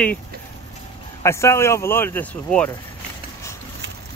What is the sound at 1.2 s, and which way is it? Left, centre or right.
Speech, centre.